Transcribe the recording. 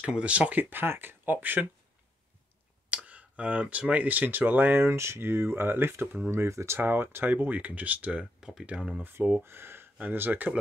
Come with a SocketPak option. To make this into a lounge, you lift up and remove the table. You can just pop it down on the floor, and there's a couple of